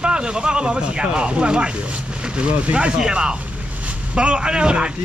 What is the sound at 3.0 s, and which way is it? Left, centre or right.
Speech, right.